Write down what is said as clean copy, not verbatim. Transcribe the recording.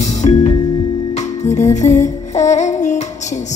Whatever I need, just.